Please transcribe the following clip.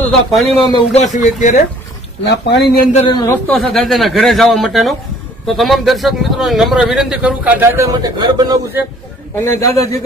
તો આ પાણીમાં અમે ઊભા છીએ અત્યારે અને આ પાણીની અંદર એનો રસ્તો છે દાદાના ઘરે જવા માટેનો. તો તમામ દર્શક મિત્રોને નમ્ર વિનંતી કરું કે આ દાદા માટે ઘર બનાવવું છે અને દાદા.